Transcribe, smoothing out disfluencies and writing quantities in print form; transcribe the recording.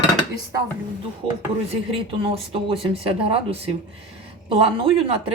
І ставлю в духовку розігріту на 180 градусів. Планую на